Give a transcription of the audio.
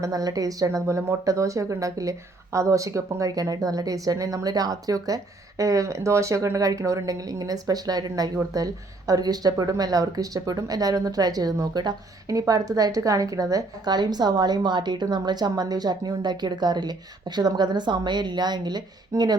നല്ല ടേസ്റ്റാണ്. അതുപോലെ മുട്ട ദോശയൊക്കെ ഉണ്ടാക്കില്ലേ, ആ ദോശയ്ക്കൊപ്പം കഴിക്കാനായിട്ട് നല്ല ടേസ്റ്റാണ്. നമ്മൾ രാത്രിയൊക്കെ ദോശയൊക്കെ ഉണ്ട് കഴിക്കണവരുണ്ടെങ്കിൽ ഇങ്ങനെ സ്പെഷ്യലായിട്ട് ഉണ്ടാക്കി കൊടുത്താൽ അവർക്ക് ഇഷ്ടപ്പെടും, എല്ലാവർക്കും ഇഷ്ടപ്പെടും. എല്ലാവരും ഒന്ന് ട്രൈ ചെയ്ത് നോക്ക് കേട്ടോ. ഇനിയിപ്പോൾ അടുത്തതായിട്ട് കാണിക്കുന്നത് തക്കാളിയും സവാളയും വാട്ടിയിട്ട് നമ്മൾ ചമ്മന്തിയോ ചട്നിയോ ഉണ്ടാക്കിയെടുക്കാറില്ലേ. പക്ഷേ നമുക്കതിന് സമയമില്ല എങ്കിൽ ഇങ്ങനെ.